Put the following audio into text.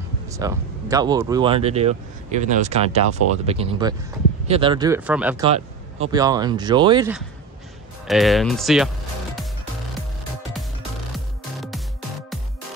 So, got what we wanted to do, even though it was kind of doubtful at the beginning. But yeah, that'll do it from Epcot. Hope y'all enjoyed, and see ya.